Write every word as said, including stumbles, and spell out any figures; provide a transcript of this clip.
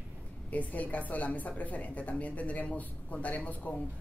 Es el caso de la mesa preferente. También tendremos, contaremos con